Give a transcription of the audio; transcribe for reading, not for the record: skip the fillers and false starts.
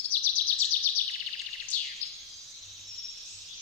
(no speech)